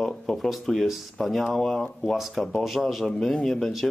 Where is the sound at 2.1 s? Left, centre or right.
Centre.